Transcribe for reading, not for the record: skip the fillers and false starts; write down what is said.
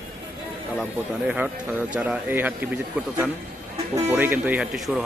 কালাম প্রধানের হাট। যারা এই হাটটি ভিজিট করতে চান, খুব ভোরেই কিন্তু এই হাটটি শুরু।